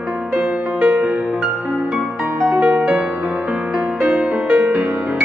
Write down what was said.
(no speech)